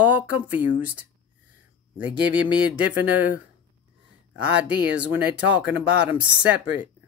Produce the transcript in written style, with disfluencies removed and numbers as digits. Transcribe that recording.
All confused. They give you me different ideas when they're talking about them separate.